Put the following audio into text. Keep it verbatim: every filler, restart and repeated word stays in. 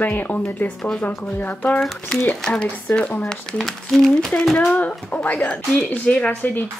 Ben, on a de l'espace dans le congélateur. Puis avec ça, on a acheté du Nutella. Oh my God! Puis j'ai racheté des petits